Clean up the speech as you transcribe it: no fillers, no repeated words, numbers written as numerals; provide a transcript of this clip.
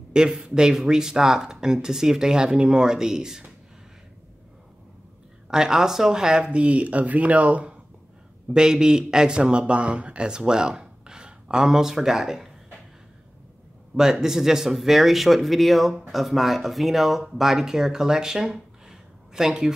If they've restocked and to see if they have any more of these. I also have the Aveeno Baby Eczema Balm as well. Almost forgot it. But this is just a very short video of my Aveeno body care collection. Thank you.